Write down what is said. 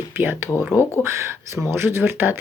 2025 року зможуть звертатися.